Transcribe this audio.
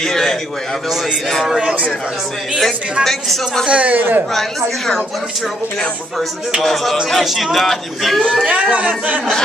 There anyway, you know, it's already there. Thank you so much. Hey, right, look at her. What a terrible camera person. Oh, she dodging people.